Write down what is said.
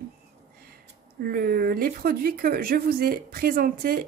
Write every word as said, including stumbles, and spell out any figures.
Le, les produits que je vous ai présentés.